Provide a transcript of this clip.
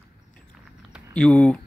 You